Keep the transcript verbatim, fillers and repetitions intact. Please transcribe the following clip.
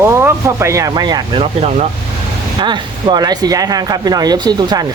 พอไปยากมายากเลยเนาะพี่น้องเนาะ อ่ะบอกหลายสีย้ายห้างครับพี่น้อง FC ทุกท่าน